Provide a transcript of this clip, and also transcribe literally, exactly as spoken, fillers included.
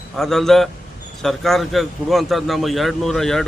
ಅದಲ್ದ ಸರ್ಕಾರಕ್ಕೆ ಕೊಡುವಂಥದ್ದು ನಮ್ಮ ಎರಡು ನೂರ ಎರಡು.